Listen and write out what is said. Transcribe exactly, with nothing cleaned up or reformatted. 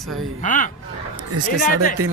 सही। हाँ। इसके साढ़े तीन।